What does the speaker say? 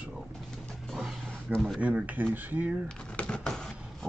So, got my inner case here.